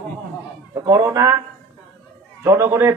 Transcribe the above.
তো করোনা জনগণের।